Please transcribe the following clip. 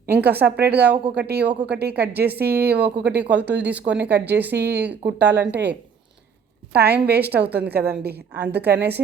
ఇంకా సపరేట్గా ఒక్కొక్కటి ఒక్కొక్కటి కట్ చేసి, ఒక్కొక్కటి కొలతలు తీసుకొని కట్ చేసి కుట్టాలంటే టైం వేస్ట్ అవుతుంది కదండి. అందుకనేసి.